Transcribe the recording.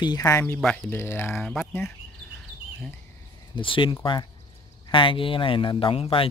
Phi 27 để bắt nhé. Đấy, để xuyên qua. Hai cái này là đóng vai.